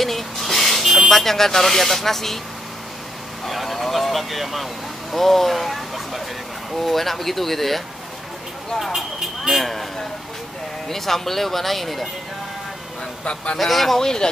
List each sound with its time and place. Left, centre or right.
0.0 s car alarm: centre
1.2 s speech: centre
3.4 s speech: centre
8.9 s speech: centre
9.6 s speech: centre
10.9 s speech: centre
13.2 s speech: left
13.6 s speech: centre
13.9 s speech: left